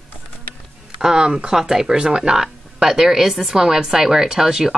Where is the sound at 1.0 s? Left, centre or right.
Centre.